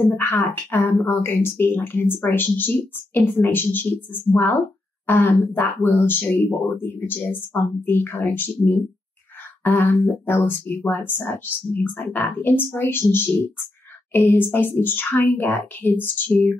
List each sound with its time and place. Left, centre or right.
0.0 s a woman's voice: left